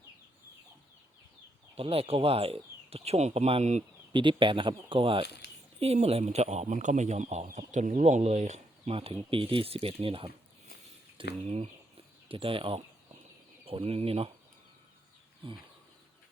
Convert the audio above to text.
ตอนแรกก็ว่าช่วงประมาณปีที่8นะครับ ก็ว่า เมื่อไหร่มันจะออกมันก็ไม่ยอมออกครับ จนล่วงเลยมาถึงปีที่11นี่แหละครับ ถึง จะได้ออก ผลนี่เนาะ